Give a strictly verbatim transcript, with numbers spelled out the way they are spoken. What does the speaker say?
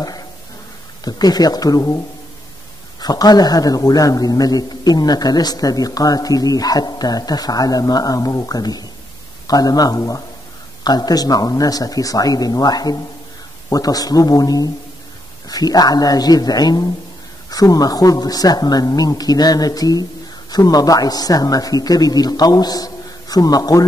طيب كيف يقتله؟ فقال هذا الغلام للملك: إنك لست بقاتلي حتى تفعل ما آمرك به. قال: ما هو؟ قال: تجمع الناس في صعيد واحد وتصلبني في أعلى جذع، ثم خذ سهما من كنانتي، ثم ضع السهم في كبد القوس، ثم قل.